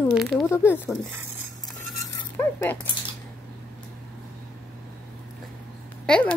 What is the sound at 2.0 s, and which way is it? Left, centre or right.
Clink, centre.